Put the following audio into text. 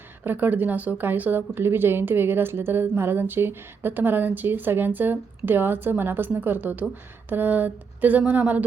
प्रकट दिन असो, काहीसुद्धा कुठली बी जयंती वगैरे असले तर महाराजांची, दत्त महाराजांची, सगळ्यांचं देवाचं मनापासून करत होतो. तर त्याचं मन आम्हाला.